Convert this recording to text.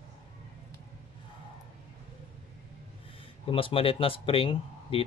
Yung mas maliit na spring dito.